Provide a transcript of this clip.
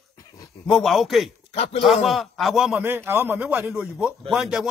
Mo wà ókè. Kápẹ́lẹ́. Àwọn ọmọ mi wà nílùú òyìnbó, wọ́n ń jẹ.